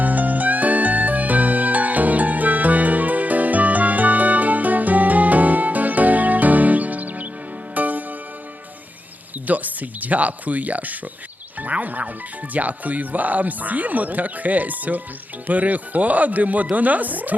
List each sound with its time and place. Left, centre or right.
0.0 s music: right
9.5 s speech: right